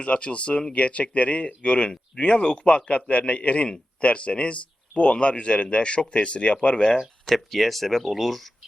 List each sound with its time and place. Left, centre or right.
0.0 s speech: left
7.3 s speech: centre